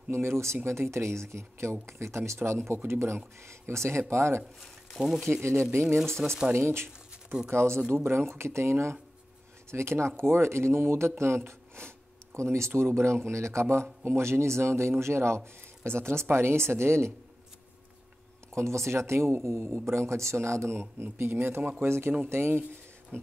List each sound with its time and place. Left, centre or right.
0.1 s a man's voice: right
4.6 s speech: centre
5.7 s speech: right
6.0 s speech: centre
6.5 s a sound: right
7.9 s a man's voice: right
12.4 s a man's voice: right
18.5 s a man's voice: right
20.7 s speech: right
21.8 s a man's voice: right